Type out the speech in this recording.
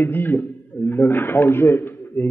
Dire le projet.